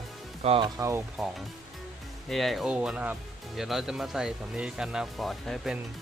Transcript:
ก็เข้าของ AIO นะครับ เดี๋ยวเราจะมาใส่สำลีกันนะครับขอใช้เป็น